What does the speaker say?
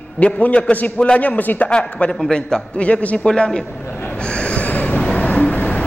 Dia punya kesimpulannya mesti taat kepada pemerintah. Itu je kesimpulan dia.